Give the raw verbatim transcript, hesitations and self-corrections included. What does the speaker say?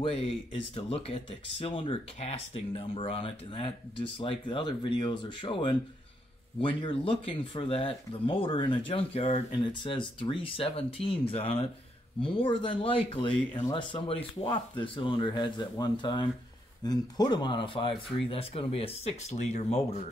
Way is to look at the cylinder casting number on it, and that, just like the other videos are showing, when you're looking for that, the motor in a junkyard, and it says three seventeens on it, more than likely, unless somebody swapped the cylinder heads at one time and put them on a five three, that's gonna be a six liter motor.